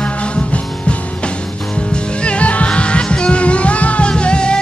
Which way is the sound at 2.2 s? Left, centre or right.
Left.